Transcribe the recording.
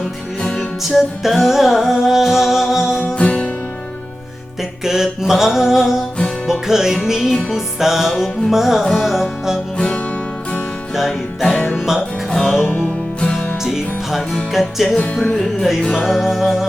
ຖືກຊະຕາ แต่เกิดมาบ่เคยมีผู้สาวมาฮัก ได้แต่มักเขา จีบไผก็เจ็บเรื่อยมา